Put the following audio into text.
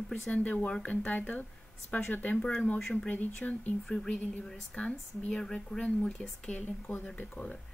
Present the work entitled Spatiotemporal Motion Prediction in Free Breathing Liver Scans via Recurrent Multiscale Encoder-Decoder.